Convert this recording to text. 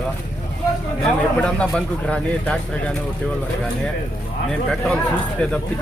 మేము ఎప్పుడన్నా బంకుకి రాని ట్రాక్టర్ కానీ టూ వీలర్ కానీ మేము పెట్రోల్ చూస్తే తప్పించి.